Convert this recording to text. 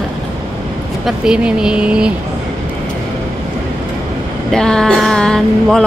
Seperti ini nih. Dan